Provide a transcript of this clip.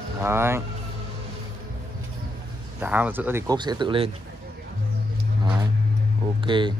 Đấy. Đá vào giữa thì cốp sẽ tự lên. Đấy, ok.